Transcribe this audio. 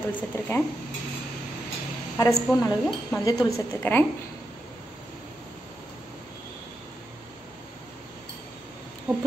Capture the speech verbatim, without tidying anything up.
தூள் சேர்த்துருக்கேன். அரை ஸ்பூன் அளவு மஞ்சத்தூள் சேர்த்துக்கிறேன். உப்பு.